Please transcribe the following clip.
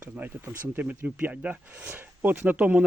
Знаєте, там сантиметрів 5, да? От на тому.